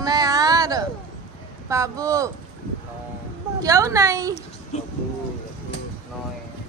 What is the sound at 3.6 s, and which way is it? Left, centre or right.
Speech, centre.